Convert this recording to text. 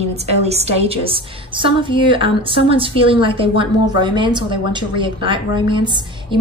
In its early stages. Some of you, someone's feeling like they want more romance or they want to reignite romance. You